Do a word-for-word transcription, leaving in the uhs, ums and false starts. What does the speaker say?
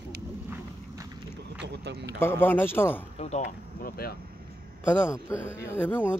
把把那去到了。都到啊，没了白啊。把他，也别往。